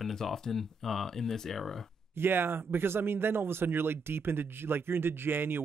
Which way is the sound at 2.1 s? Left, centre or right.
Right.